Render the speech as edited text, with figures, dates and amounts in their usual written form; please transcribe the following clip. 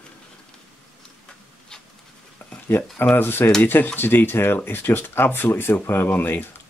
Yeah, and as I say, the attention to detail is just absolutely superb on these.